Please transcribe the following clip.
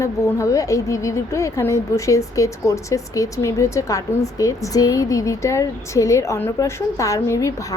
বোন হবে। এই দিদি দুটো এখানে বসে স্কেচ করছে। স্কেচ মেবি হচ্ছে কার্টুন স্কেচ। যেই দিদিটার ছেলের অন্নপ্রাশন তার মেবি।